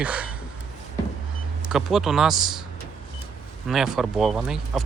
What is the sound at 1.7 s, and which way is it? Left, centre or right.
Speech, centre.